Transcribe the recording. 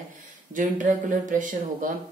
जो intraocular pressure होगा।